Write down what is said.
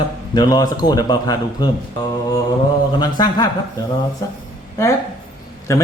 เดี๋ยวรอสักครู่เดี๋ยวเราพาดูเพิ่มรอกำลังสร้างภาพครับ เดี๋ยวรอสักแป๊บ